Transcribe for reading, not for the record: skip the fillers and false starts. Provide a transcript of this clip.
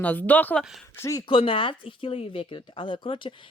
Вона здохла, що їй конець, і хотіла її викинути. Але, коротше,